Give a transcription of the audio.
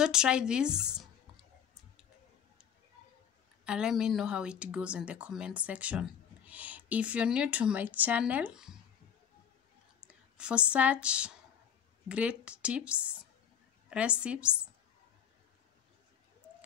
So try this and let me know how it goes in the comment section. If you're new to my channel, for such great tips, recipes,